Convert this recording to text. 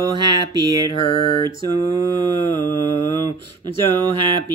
Happy it hurts. Oh, I'm so happy.